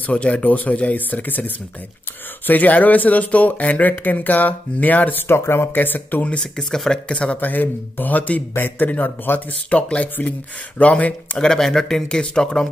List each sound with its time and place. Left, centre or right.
0.0 s speech: left
5.3 s speech: left
5.8 s speech: left
6.4 s speech: centre
7.1 s speech: left
7.3 s speech: left
9.7 s speech: left
11.3 s speech: centre
12.1 s speech: left